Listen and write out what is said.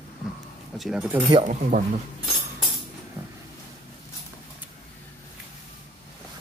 Nó chỉ là cái thương hiệu nó không bằng thôi.